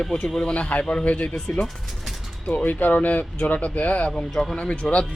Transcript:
প্রচুর পরিমাণে হাইপার হয়ে যাইতেছিল, তো ওই কারণে জোড়াটা দেয়া। এবং যখন আমি জোড়া